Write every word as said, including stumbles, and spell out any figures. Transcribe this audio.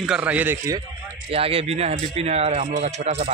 कर रहा है। ये देखिए, ये आगे बिना है, बिपिन है और हम लोग का छोटा सा।